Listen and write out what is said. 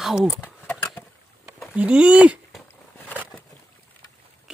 Wow. Ini.